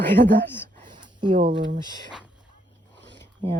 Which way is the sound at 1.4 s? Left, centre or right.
Right.